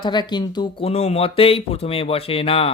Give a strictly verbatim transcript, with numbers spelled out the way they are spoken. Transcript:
কথাটা কিন্তু কোনো মতেই প্রথমে বসে না।